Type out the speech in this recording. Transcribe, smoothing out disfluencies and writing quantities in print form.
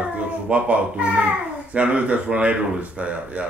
Jos vapautuu, niin se on yhteiskunnan edullista. Ja